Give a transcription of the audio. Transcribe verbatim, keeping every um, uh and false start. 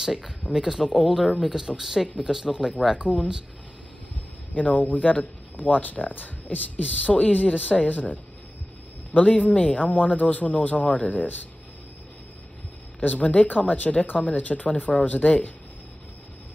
Sick. Make us look older, make us look sick, make us look like raccoons. You know, we gotta watch that. It's, it's so easy to say, isn't it? Believe me, I'm one of those who knows how hard it is. Because when they come at you, they're coming at you twenty-four hours a day.